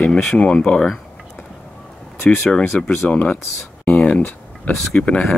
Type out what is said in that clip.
A Mission 1 bar, 2 servings of Brazil nuts, and a scoop and a half.